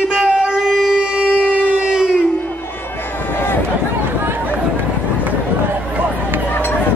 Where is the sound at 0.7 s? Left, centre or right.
Centre.